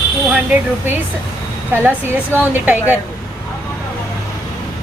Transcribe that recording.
200 rupees. చాలా సీరియస్గా ఉంది టైగర్.